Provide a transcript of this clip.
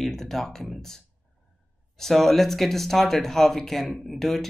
The documents. So let's get started how we can do it.